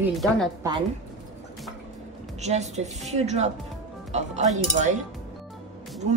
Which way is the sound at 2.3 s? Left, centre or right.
Right.